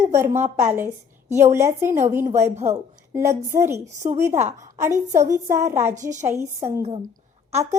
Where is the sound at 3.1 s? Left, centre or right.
Centre.